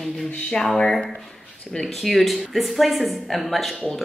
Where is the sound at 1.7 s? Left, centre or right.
Centre.